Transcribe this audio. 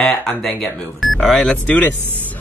And then get moving. All right, let's do this.